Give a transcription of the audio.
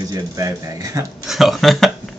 You had backpack. Oh.